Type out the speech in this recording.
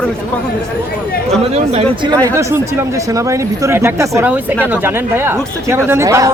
আমরা যখন বাইরে ছিলাম এটা শুনছিলাম যে সেনাবাহিনী ভিতরে ঢুকতেছে। করা হয়েছে কেন জানেন ভাইয়া? কেন জানি তারা।